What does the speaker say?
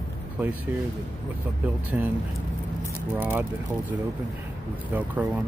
Place here with a built-in rod that holds it open with Velcro on.